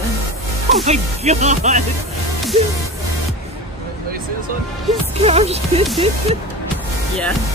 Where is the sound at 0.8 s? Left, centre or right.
Centre.